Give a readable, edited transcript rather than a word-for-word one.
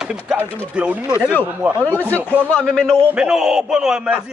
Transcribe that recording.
Kaa nso medura onim na ɔsɛ mu a. Ɔno ne se korɔ no a meme ne wo bɔ. Me ne wo bɔ no magazine.